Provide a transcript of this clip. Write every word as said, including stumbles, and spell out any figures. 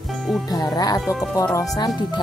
Udara atau keporosan di.